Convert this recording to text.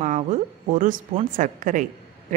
மாவு, 1 ஸ்பூன் சர்க்கரை.